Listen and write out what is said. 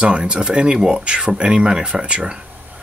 Designs of any watch from any manufacturer.